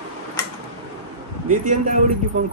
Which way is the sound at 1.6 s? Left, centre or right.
Right.